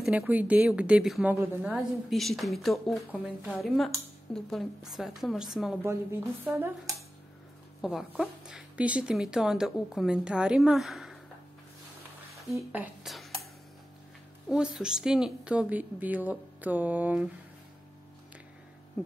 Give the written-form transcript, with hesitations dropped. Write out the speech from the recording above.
Neku ideju gde bih mogla da nađem, pišite mi to u komentarima. Da upalim svetlo, možda se malo bolje vidi sada. Ovako. Pišite mi to onda u komentarima. I eto. U suštini to bi bilo to.